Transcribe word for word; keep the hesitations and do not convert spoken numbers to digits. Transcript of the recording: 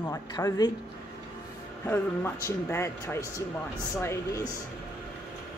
Like COVID, however much in bad taste you might say it is.